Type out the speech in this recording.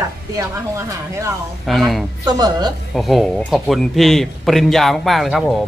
เตรียมอาหารให้เราเสมอ โอ้โห ขอบคุณพี่ปริญญามากๆเลยครับผม